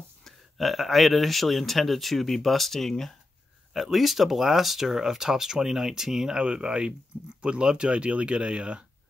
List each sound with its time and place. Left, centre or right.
0.2 s speech: centre
3.7 s speech: centre
6.3 s speech: right